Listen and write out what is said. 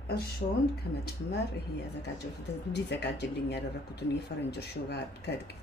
እርሾውን ከመጨመር ይሄ ያዘጋጀሁት እንዲዘጋጅልኝ ያደረኩትን የፈረንጅ እርሾ ጋር ከጥቂት።